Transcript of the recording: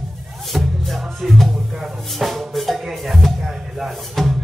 Esto se llama Circo Vulcano, con B pequeña y K en el ano.